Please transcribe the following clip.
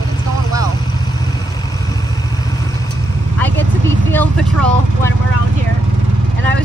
It's going well. I get to be field patrol when we're out here. And I was